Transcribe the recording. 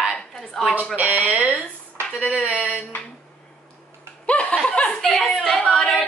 That is all Which overlap. Is the Estée Lauder.